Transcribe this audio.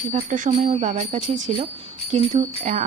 বেশিরভাগটা সময় ওর বাবার কাছেই ছিল, কিন্তু।